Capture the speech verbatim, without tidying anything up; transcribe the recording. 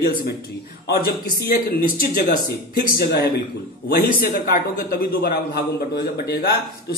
Symmetry. और जब किसी एक निश्चित जगह से, फिक्स जगह है बिल्कुल, वहीं से अगर काटोगे तभी दो बराबर भागों में बटेगा बटेगा तो।